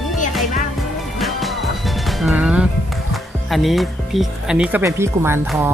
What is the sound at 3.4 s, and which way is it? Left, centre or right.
Speech, centre.